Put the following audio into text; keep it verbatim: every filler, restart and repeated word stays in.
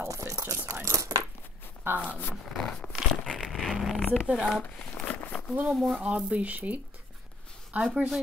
Will fit just fine. Um, I'm gonna zip it up a little more oddly shaped. I personally